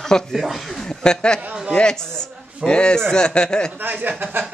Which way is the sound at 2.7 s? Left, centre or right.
Left.